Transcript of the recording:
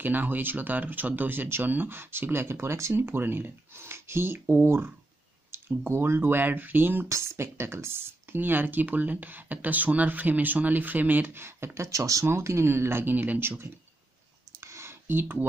কেনা হয়েছিল তার ছদ্মবেশের জন্য, সেগুলো একের পর এক তিনি পরে নিলেন। He wore gold wire rimmed spectacles. তিনি আর কি পরলেন? একটা সোনার ফ্রেমে, সোনালি ফ্রেমের একটা চশমাও তিনি লাগিয়ে নিলেন চোখে। ইট।